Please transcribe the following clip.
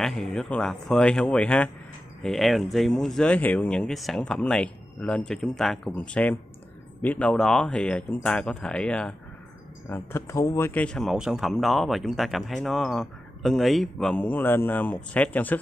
Thì rất là phơi ha quý vị ha. Thì LG muốn giới thiệu những cái sản phẩm này lên cho chúng ta cùng xem. Biết đâu đó thì chúng ta có thể thích thú với cái mẫu sản phẩm đó và chúng ta cảm thấy nó ưng ý và muốn lên một set trang sức.